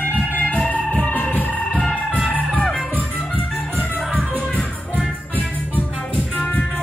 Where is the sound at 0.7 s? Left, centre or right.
Centre.